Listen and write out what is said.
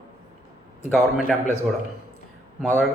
Government employees కూడా.